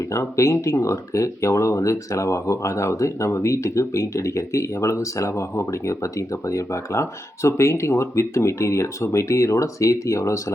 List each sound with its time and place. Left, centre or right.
0.1 s speech: left